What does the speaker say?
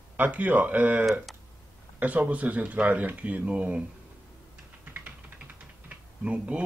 Aqui, ó, é só vocês entrarem aqui no Google.